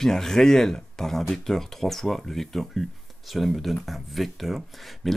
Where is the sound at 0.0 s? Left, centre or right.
Centre.